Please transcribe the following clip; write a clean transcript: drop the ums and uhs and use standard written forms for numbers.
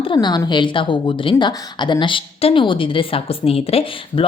ನಾನು ಹೇಳ್ತಾ ಹೋಗೋದ್ರಿಂದ ಅದನ್ನಷ್ಟನ್ನೇ ಓದಿದರೆ ಸಾಕು ಸ್ನೇಹಿತರೆ.